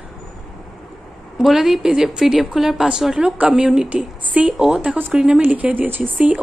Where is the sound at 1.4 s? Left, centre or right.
Centre.